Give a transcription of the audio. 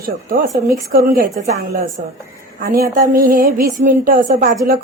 शकतो. असं मिक्स करून घ्यायचं चांगलं असं. आणि आता मी हे 20 मिनिटं असं बाजूला.